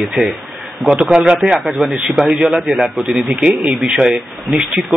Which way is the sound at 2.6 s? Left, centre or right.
Centre.